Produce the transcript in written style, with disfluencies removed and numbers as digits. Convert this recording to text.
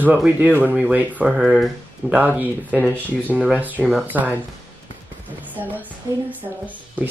This is what we do when we wait for her doggy to finish using the restroom outside. Szevas, We